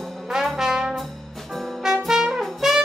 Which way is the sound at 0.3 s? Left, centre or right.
Centre.